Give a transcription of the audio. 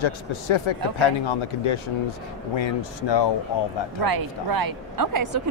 Specific, depending on the conditions, wind, snow, all that type of stuff. Right. Okay, so.